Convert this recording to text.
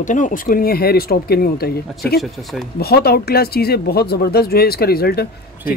होता है ना, उसके लिए हेयर स्टॉप के लिए होता है ये। ठीक है, अच्छा, सही। बहुत आउट क्लास चीज़ है, बहुत ज़बरदस्त जो है इसका रिजल्ट है। ठीक।